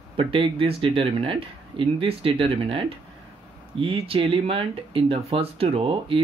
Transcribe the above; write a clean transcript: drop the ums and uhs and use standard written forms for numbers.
But take this determinant. In this determinant, each element in the first row